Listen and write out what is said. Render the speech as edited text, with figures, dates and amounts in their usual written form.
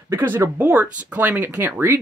Because it aborts, claiming it can't read